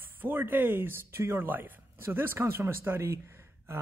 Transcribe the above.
4 days to your life. So this comes from a study.